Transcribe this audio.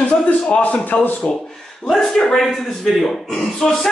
Of this awesome telescope. Let's get right into this video. So